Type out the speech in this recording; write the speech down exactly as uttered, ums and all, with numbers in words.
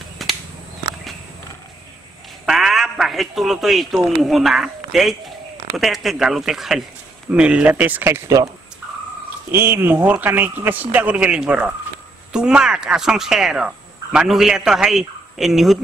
বা বাহিৰ তলতো এইটো মোহনা দেই গোটেই একে গালতে খাইল মেল্লা তেজ খাইল তো। এই মহৰ কাৰণে কিবা চিন্তা কৰিব লাগিব ৰ। তোমাক আচং চাই আৰু মানুহগিলা তো সেই এই নিহুত।